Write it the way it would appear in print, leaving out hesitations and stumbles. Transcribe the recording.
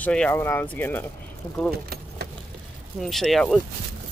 Show y'all when I was getting the glue. Let me show y'all what.